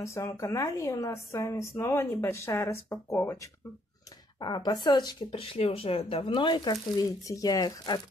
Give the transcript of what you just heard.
На своем канале, и у нас с вами снова небольшая распаковочка. Посылочки пришли уже давно, и, как вы видите, я их